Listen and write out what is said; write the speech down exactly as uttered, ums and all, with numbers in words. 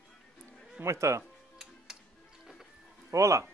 ¿Cómo está? Hola.